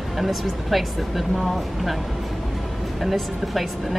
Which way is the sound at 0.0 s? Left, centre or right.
Centre.